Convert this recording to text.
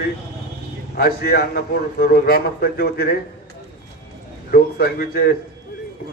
अशी अन्नापूर सर्व ग्रामस्थांच्या वतीने ढोक सांगवीचे.